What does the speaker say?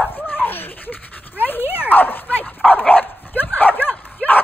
Right here. Spike. Jump up, jump, jump.